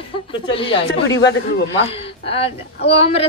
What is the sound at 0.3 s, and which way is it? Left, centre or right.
A woman's voice, centre.